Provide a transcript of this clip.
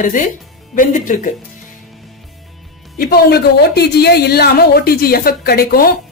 வருது, வெந்துட்டு இருக்கு. இப்போ உங்களுக்கு ஓடிஜியே இல்லாம ஓடிஜி எஃபெக்ட் கிடைக்கும்.